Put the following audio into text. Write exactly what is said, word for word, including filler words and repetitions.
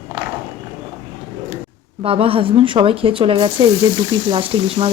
বাবা, হাজব্যান্ড সবাই খেয়ে চলে গেছে। এই যে দু পিস লাস্টে ইলিশ মাছ।